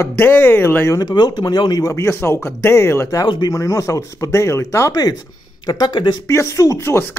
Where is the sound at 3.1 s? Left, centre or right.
Left.